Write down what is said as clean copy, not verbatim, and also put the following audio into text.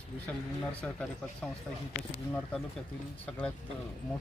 विशाल जुन्नर सहकारी पतसंस्था ही तशी जुन्नर तालुक्यातील सगळ्यात मोठी.